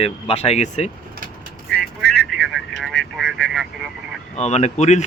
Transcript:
বাসায় গেছে? মানে কুড়িল।